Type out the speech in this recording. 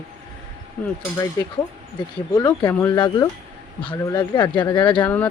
তোমরাই দেখো, দেখে বলো কেমন লাগলো। ভালো লাগলে আর যারা যারা জানো না।